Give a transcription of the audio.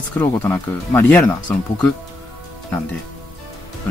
繕うことなく、まあリアルな、その僕なんで、そ